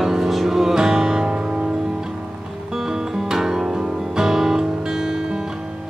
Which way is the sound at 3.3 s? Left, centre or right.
Centre.